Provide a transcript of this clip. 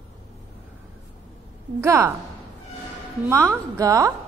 Ga. Ma, ga.